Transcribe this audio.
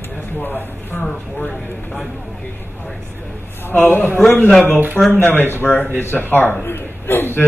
That's more like firm-oriented type of vocational training. Oh, a firm level is where it's hard. So